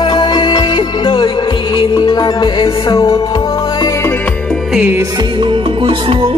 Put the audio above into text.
Đời chị là bể sầu thôi, thì xin cúi xuống.